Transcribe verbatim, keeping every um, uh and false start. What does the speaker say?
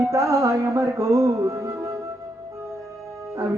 তাই আমার গৌর। আমি।